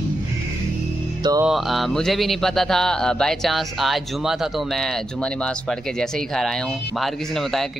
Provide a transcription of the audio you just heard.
तो मुझे भी नहीं पता था, बाय चांस आज जुम्मा था तो मैं जुम्मा नमाज़ पढ़ के जैसे ही घर आया हूँ, बाहर किसी ने बताया कि।